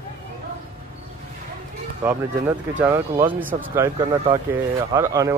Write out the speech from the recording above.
तो आपने जन्नत के चैनल को लाजमी सब्सक्राइब करना ताकि हर आने।